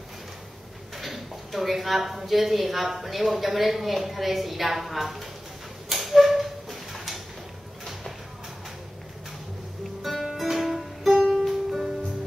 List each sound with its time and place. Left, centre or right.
0.9 s speech: centre
5.9 s tick-tock: centre
10.2 s music: centre